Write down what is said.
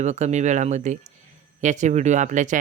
व कमी वेळामध्ये याचे व्हिडिओ आपल्या.